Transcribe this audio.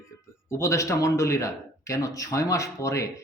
উপদেষ্টা মণ্ডলীরা কেন 6 মাস পরে?